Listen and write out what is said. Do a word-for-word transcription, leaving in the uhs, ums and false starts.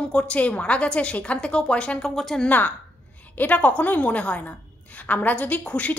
করছে, মারা গেছে সেখান থেকেও পয়সা ইনকাম করছে, না, এটা কখনোই মনে হয় না। আমরা যদি খুশি।